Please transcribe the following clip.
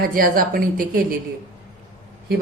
भाजी आज आपण इथे केलेली आहे. ही.